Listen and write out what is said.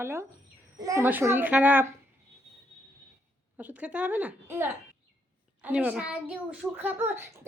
বলো, তোমার শরীর খারাপ, ওষুধ খেতে হবে না? না, আমি সারাদিন ওষুধ খাবো।